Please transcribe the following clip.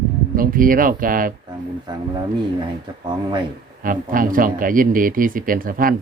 หลวงพี่เราก็ สร้างบุญสร้างบารมีให้เจ้าของไว้ ครับทางช่องก็ยินดีที่สิเป็นสะพาน